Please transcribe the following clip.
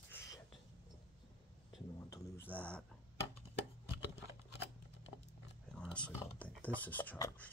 Shit. Didn't want to lose that. I honestly don't think this is charged.